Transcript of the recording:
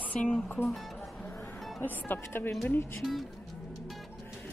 5. Esse top tá bem bonitinho.